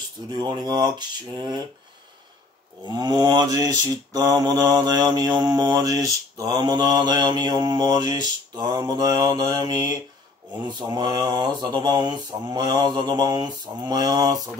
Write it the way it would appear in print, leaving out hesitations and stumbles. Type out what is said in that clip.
出料理が奇襲。オンモアジシッタモダダヤミオンモアジシッタモダダヤミオンモアジシッタモダヤダヤミオンサマヤサドバオンサンマヤサドバオンサンマヤサド。